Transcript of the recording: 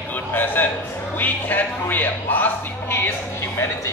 Good person, we can create lasting peace, humanity.